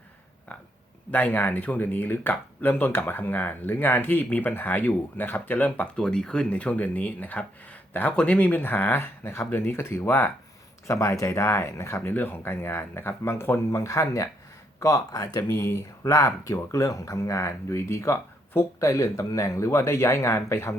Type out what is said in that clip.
ได้งานในช่วงเดือนนี้ หรือกลับเริ่มต้นกลับมาทำงาน หรืองานที่มีปัญหาอยู่นะครับ จะเริ่มปรับตัวดีขึ้นในช่วงเดือนนี้นะครับ แต่ถ้าคนที่มีปัญหานะครับ เดือนนี้ก็ถือว่าสบายใจได้นะครับในเรื่องของการงานนะครับ บางคนบางท่านเนี่ย ก็อาจจะมีลาภเกี่ยวกับเรื่องของทำงาน อยู่ดีๆก็ฟุกได้เลื่อนตำแหน่ง หรือว่าได้ย้ายงานไปทำ